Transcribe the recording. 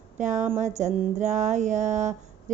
രാമചന്ദ്രായ.